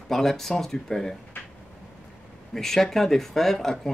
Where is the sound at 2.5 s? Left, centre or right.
Centre.